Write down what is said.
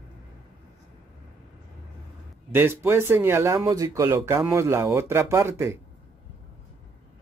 Después señalamos y colocamos la otra parte.